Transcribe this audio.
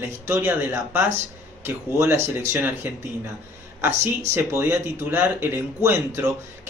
La historia de la paz que jugó la selección argentina. Así se podía titular el encuentro.